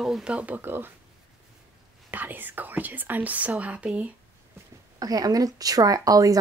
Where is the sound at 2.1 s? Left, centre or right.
Right.